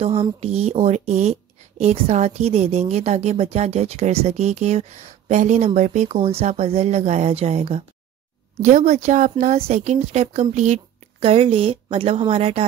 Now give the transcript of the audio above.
तो हम टी और ए एक साथ ही दे देंगे ताकि बच्चा जज कर सके कि पहले नंबर पे कौन सा पज़ल लगाया जाएगा। जब बच्चा अपना second step complete कर ले, मतलब हमारा।